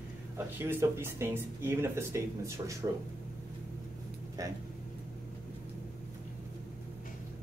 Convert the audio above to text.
Accused of these things, even if the statements were true. Okay?